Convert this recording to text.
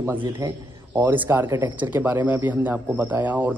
मस्जिद है और इसका आर्किटेक्चर के बारे में अभी हमने आपको बताया। और।